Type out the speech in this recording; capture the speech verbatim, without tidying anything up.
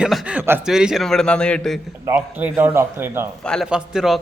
First പരീക്ഷണം ഇവിടുന്നാന്ന് കേട്ട്. ഡോക്ടറേറ്റോ ഡോക്ടറേറ്റോ? അല്ല, ഫസ്റ്റ്.